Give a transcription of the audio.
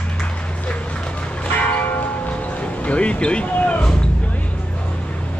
叫伊叫伊。